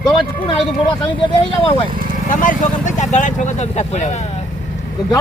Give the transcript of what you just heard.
તો વચ્ચે કોણ આવ્યું તું ફોડવા? તમે બે બેસી જવા હોય. તમારી છોકરા ભાઈ, ગળા છોકરા તો વિકાસ પડ્યા હોય. તો.